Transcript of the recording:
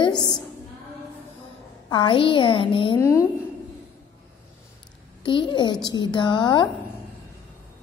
S I N in T H E the.